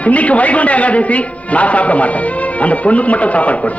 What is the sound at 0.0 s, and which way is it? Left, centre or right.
A man's voice, left.